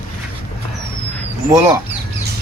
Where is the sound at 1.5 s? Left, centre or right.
Centre.